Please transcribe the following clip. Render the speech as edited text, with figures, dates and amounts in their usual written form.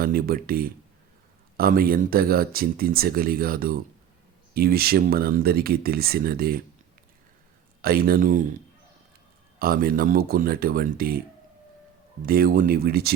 బట్టి ఆమె ఎంతగా చింతించగలిగాదో ఈ విషయం మనందరికీ తెలిసినదే. అయినను ఆమె నమ్ముకున్నటువంటి దేవుణ్ణి విడిచి.